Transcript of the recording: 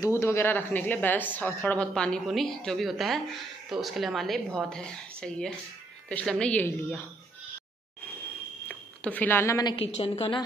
दूध वगैरह रखने के लिए बस, और थोड़ा बहुत पानी पुनी जो भी होता है तो उसके लिए हमारे लिए बहुत है, सही है, तो इसलिए हमने यही लिया। तो फिलहाल ना मैंने किचन का ना।